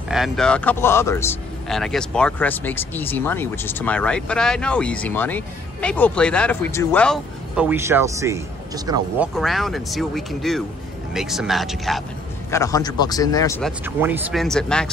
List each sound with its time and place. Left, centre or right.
0.1 s a man's voice: centre
9.3 s a man's voice: centre
12.4 s a man's voice: centre
13.6 s a man's voice: centre